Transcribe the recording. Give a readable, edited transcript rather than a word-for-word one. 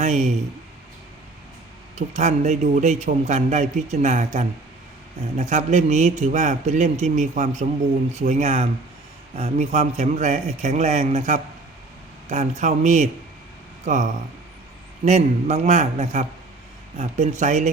ให้ ทุกท่านได้ดูได้ชมกันได้พิจารณากัน นะครับ เล่มนี้ถือว่าเป็นเล่มที่มีความสมบูรณ์สวยงาม มีความแข็งแรงนะครับ การเข้ามีด ก็ แน่นมากๆนะครับ เป็นไซส์